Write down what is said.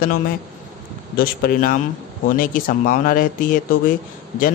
में दुष्परिणाम होने की संभावना रहती है, तो वे जन।